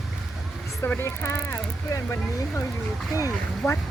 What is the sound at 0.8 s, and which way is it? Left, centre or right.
Speech, left.